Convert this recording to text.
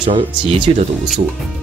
中极具的毒素。